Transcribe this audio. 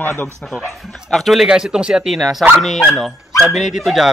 Mga dogs na to. Actually guys, itong si Athena, sabi ni Tito Jack,